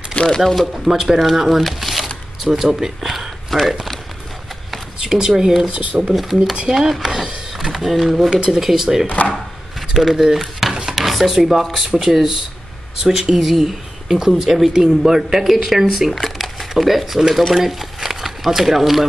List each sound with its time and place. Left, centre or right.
0.1 s a sound: left
0.4 s speech: centre
0.9 s speech: centre
1.2 s speech: centre
2.4 s speech: centre
5.0 s speech: centre
5.9 s speech: right
6.7 s speech: centre
9.2 s chopping: left
9.9 s speech: centre
11.0 s stir: centre
11.9 s speech: centre
17.6 s a sound: centre